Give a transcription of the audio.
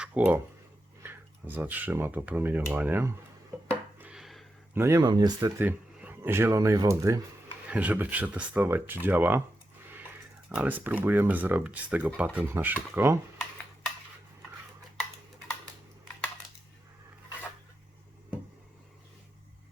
Szkło zatrzyma to promieniowanie. No nie mam niestety zielonej wody, żeby przetestować, czy działa, ale spróbujemy zrobić z tego patent na szybko.